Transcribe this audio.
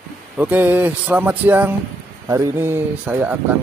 Oke, selamat siang. Hari ini saya akan